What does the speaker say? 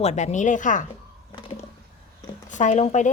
วดแบบนี้เลยค่ะ ใส่ลงไปได้